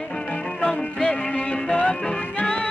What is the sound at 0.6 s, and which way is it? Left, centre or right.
Music, centre.